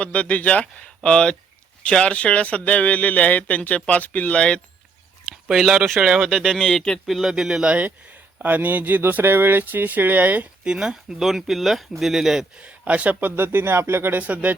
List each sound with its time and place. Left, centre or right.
0.0 s a man's voice: left
5.5 s speech: centre
6.0 s speech: centre
6.3 s speech: centre
7.1 s speech: centre
7.6 s speech: right
10.6 s speech: centre
12.5 s speech: right
14.2 s speech: right